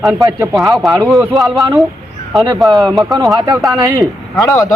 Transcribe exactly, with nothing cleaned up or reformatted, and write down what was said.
અને પછી ભાવ ભાડું ઓછું હાલવાનું અને પ- મકાનો હાચવતા નહીં. હાડો.